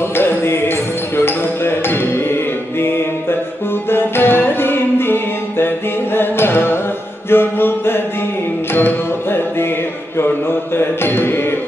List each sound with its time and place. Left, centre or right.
0.1 s music: left
7.2 s mantra: left
8.7 s music: left
10.1 s mantra: left